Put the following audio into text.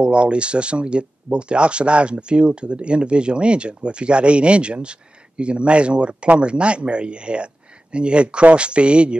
All these systems to get both the oxidizer and the fuel to the individual engine. Well, if you got 8 engines, you can imagine what a plumber's nightmare you had. And you had crossfeed, you